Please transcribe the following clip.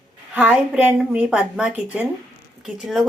Hi friend, మీ పద్మ కిచెన్లో.